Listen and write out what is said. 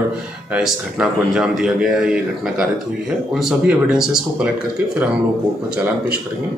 इस घटना को अंजाम दिया गया है, ये घटना कारित हुई है, उन सभी एविडेंसेस को कलेक्ट करके फिर हम लोग कोर्ट में चालान पेश करेंगे।